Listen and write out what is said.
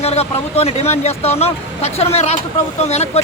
ప్రభుత్వాన్ని డిమాండ్ చేస్తా ఉన్నాం. తక్షణమే రాష్ట్ర ప్రభుత్వం వెనక్కి.